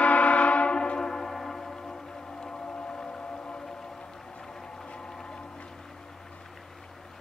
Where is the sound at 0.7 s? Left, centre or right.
Left.